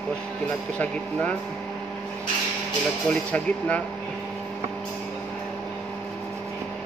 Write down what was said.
Tapos kinat ko sa gitna. Kinat ko ulit sa gitna.